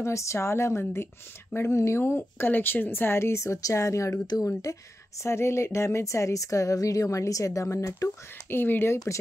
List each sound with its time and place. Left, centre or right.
0.0 s speech: left
1.7 s speech: left
5.2 s speech: left
8.5 s speech: left